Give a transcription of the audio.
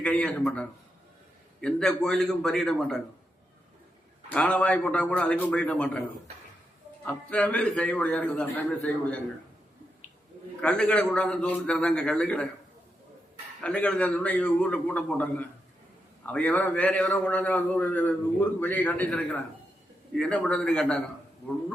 கையாச மாட்டாங்க. எந்த கோயிலுக்கும் பலியிட மாட்டாங்க. காலவாய் போட்டால் கூட அதுக்கும் பலியிட மாட்டாங்க. அத்தனை பேர் செய்ய முடியாது, அத்தனை பேர் செய்ய முடியாது. கள்ளுக்கடை கொண்டாந்து தோல் திறந்தாங்க. கள்ளுக்கடை திறந்தோம்னா இவங்க ஊரில் கூட்டம் போட்டாங்க. அவன் எவரோ வேற எவரோ கொண்டாந்து அந்த ஊருக்கு வெளியே கட்டி திறக்கிறாங்க. இது என்ன பண்ணுறதுன்னு கேட்டாங்க. ஒன்றும்.